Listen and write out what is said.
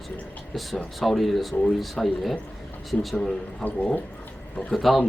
이제 했어요. 4월 1일에서 5일 사이에 신청을 하고 그 다음.